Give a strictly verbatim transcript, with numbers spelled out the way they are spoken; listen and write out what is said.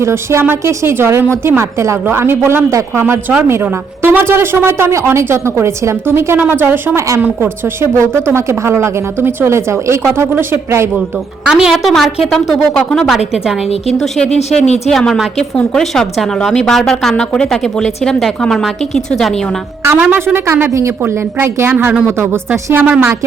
সে আমাকে সেই জ্বরের মধ্যে মারতে লাগলো। আমি বললাম, দেখো আমার জ্বর মেরো না, তোমার জ্বরের সময় তো আমি অনেক যত্ন করেছিলাম, তুমি কেন আমার জ্বরের সময় এমন করছো? সে বলতো, তোমাকে ভালো লাগে না, তুমি চলে যাও। এই কথাগুলো সে প্রায় বলতো। আমি এত মার খেতাম, তবুও কখনো বাড়িতে জানাইনি। কিন্তু সেদিন সে নিজে আমার মাকে ফোন করে সব জানালো। আমি বারবার কান্না করে তাকে বলেছিলাম, দেখো আমার মাকে কিছু জানিও না। আমার মা শুনে কান্না ভেঙে পড়লেন, প্রায় জ্ঞান হারানোর মতো অবস্থা। সে আমার মাকে